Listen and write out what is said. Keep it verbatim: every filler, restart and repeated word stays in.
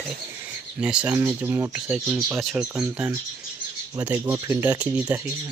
ને સામે જો મોટરસાઇકલની પાછળ કંતાન બધા ગોઠવીને રાખી દીધા છે.